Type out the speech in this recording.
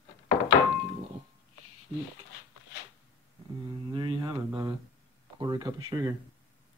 Give it a little shake. And there you have it, about a quarter cup of sugar.